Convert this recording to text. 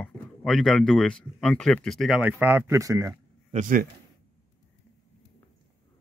All you got to do is unclip this. They got like 5 clips in there. That's it.